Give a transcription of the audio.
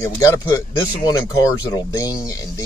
Yeah, we got to put, this is one of them cars that'll ding and ding.